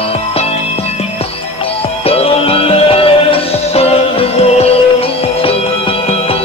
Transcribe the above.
The less of the water.